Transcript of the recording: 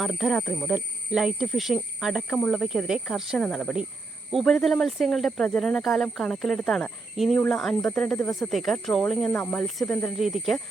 അർദ്ധരാത്രി മുതൽ. Light phishing അടക്കമുള്ളവയ്ക്കെതിരെ കർശന നടപടി. ഉപരിതല മത്സ്യങ്ങളുടെ പ്രജനനകാലം കണക്കിലെടുത്താണ് ഇനിയുള്ള 52 ദിവസത്തേക്ക് ട്രോളിംഗ് എന്ന മത്സ്യബന്ധന രീതിക്ക്